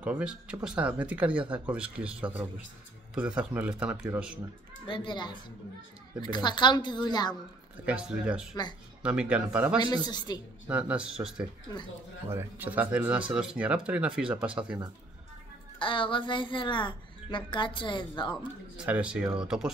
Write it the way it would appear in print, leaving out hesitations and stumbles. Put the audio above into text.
Κόβεις και με τι καρδιά θα κόβεις κλήσεις στους ανθρώπους που δεν θα έχουν λεφτά να πληρώσουν; Δεν πειράζει. Δεν πειράζει. Θα κάνω τη δουλειά μου. Θα κάνεις τη δουλειά σου. Ναι. Να μην κάνω παραβάσεις. Να είμαι σωστή. Να είσαι σωστή. Ναι. Ωραία. Και θα θέλεις να είσαι εδώ στην Ιεράπετρα ή να φύγεις να πας Αθήνα; Εγώ θα ήθελα να κάτσω εδώ. Σ' αρέσει ο τόπος;